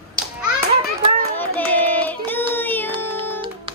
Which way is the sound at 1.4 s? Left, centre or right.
Centre.